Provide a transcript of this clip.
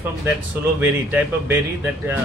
From that slow berry type of berry that.